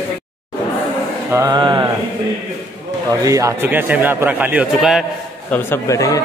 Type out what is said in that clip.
हाँ तो अभी आ चुके हैं, सेमिनार पूरा खाली हो चुका है, तो अब सब बैठेंगे।